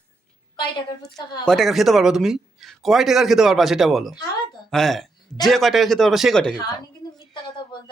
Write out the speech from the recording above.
কয় টাকার ফুচকা খাওয়া? কয় টাকার খেতে পারবা তুমি? কয় টাকার খেতে পারবা সেটা বলো। খাওয়া তো। হ্যাঁ, যে কয় টাকা খেতে পারবা সে কয় টাকা খাও। খাওয়া নিয়ে কিন্তু মিথ্যা কথা বলতে।